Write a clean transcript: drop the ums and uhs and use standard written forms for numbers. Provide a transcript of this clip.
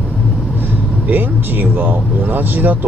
エンジンは同じだと。